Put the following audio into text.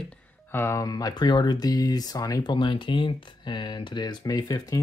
I pre-ordered these on April 19th and today is May 15th.